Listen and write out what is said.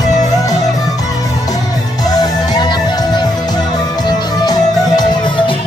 (no speech)